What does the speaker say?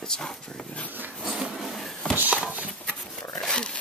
It's not very good. Alright.